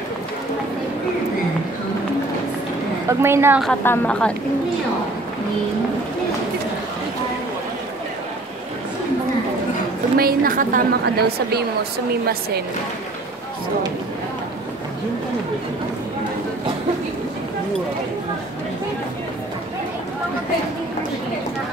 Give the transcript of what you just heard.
Pag may nakatama ka... Pag may nakatama ka daw, sabihin mo, sumimasen. So,